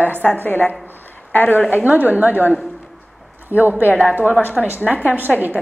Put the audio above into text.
Szentlélek. Erről egy nagyon-nagyon jó példát olvastam, és nekem segített.